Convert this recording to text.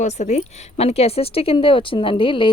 వస్తుంది. మనకి ఎస్ఎస్టీ కిందే వచ్చిందండి.